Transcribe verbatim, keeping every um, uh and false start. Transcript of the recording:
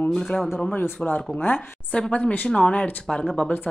உங்களுக்குலாம் வந்து ரொம்ப யூஸ்ஃபுல்லாக இருக்குங்க. ஸோ இப்போ பார்த்து மிஷின் ஆன் ஆகிடுச்சு பாருங்கள். பபிள்ஸ்.